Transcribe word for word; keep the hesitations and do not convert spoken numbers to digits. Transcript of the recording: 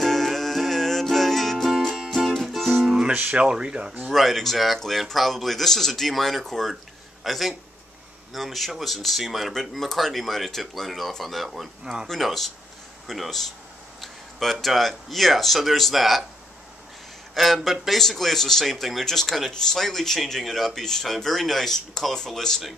Babe. Michelle Redux. Right, exactly. And probably this is a D minor chord. I think, no, Michelle was in C minor, but McCartney might have tipped Lennon off on that one. No. Who knows? Who knows? But, uh, yeah, so there's that. And but basically it's the same thing. They're just kind of slightly changing it up each time. Very nice, colorful listening.